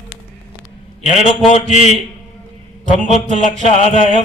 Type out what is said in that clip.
2 ಕೋಟಿ 90 ಲಕ್ಷ ಆದಾಯ.